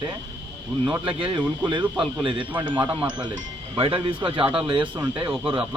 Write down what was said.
నోట్లకి ఏది ఉలుకు లేదు, పలుకు లేదు, ఎటువంటి మాట మాట్లాడలేదు. బయటకు తీసుకొచ్చి ఆటోలో వేస్తుంటే ఒకరు అట్లా.